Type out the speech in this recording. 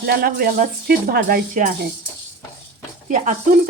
आपल्याला व्यवस्थित भाजायची आहे. ती आतून.